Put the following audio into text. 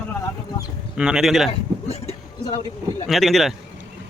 நேற்றுக்கு வந்தில, நேற்றுக்கு வந்தில.